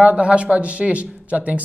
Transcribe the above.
Da raiz quadrada de x, já tem que